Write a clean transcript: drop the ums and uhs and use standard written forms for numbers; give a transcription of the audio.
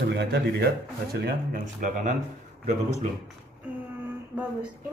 Sambil ngaca dilihat hasilnya yang sebelah kanan udah bagus belum? Bagus.